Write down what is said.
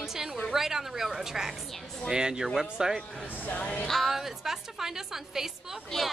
We're right on the railroad tracks. Yes. And your website? It's best to find us on Facebook. Yeah.